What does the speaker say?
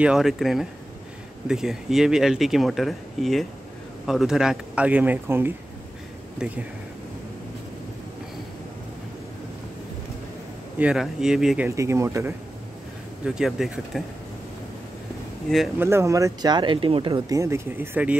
ये और एक क्रेन है, देखिए ये भी LT की मोटर है ये, और उधर आगे में एक होंगी। देखिए ये रहा, ये भी एक LT की मोटर है जो कि आप देख सकते हैं। ये मतलब हमारे 4 LT motor होती हैं। देखिए इस साइड ये।